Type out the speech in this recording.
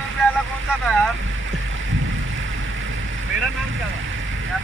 वाला कौन सा था यार? मेरा नाम क्या था?